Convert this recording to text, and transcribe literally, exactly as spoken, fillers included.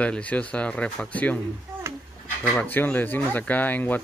Deliciosa refacción. Refacción le decimos acá en Guatemala.